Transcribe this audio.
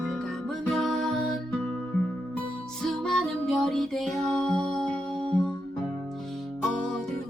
감으면 수많은 별이 되어. 어두운.